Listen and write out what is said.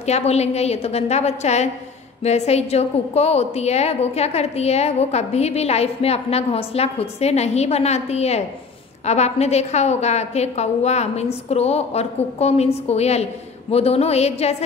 क्या बोलेंगे, ये तो गंदा बच्चा है। वैसे ही जो कुक्को होती है वो क्या करती है, वो कभी भी लाइफ में अपना घोंसला खुद से नहीं बनाती है। अब आपने देखा होगा कि कौवा मीन्स क्रो और कुक्को मीन्स कोयल, वो दोनों एक जैसे।